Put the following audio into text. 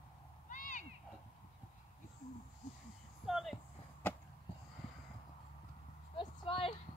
Sorry. Du hast zwei.